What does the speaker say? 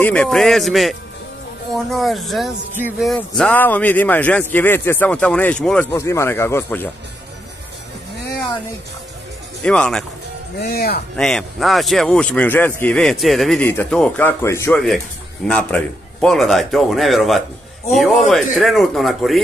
Ime, prezime. Ono je ženski WC. Znamo mi da ima i ženski WC, samo tamo nećemo ulaziti, pošto ima neka gospođa. Nema niko. Ima li neko? Nema. Nema. Znači, evo, ućemo i u ženski WC da vidite to kako je čovjek napravio. Pogledajte ovo, nevjerovatno. I ovo je trenutno na korištenju.